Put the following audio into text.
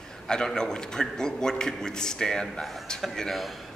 I don't know what could withstand that, you know?